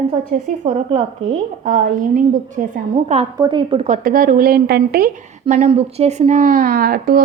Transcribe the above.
వచ్చేసి 4 o'clockకి evening book చేసాము. కాకపోతే ఇప్పుడు కొత్తగా రూల్ ఏంటంటే మనం బుక్ చేసిన 2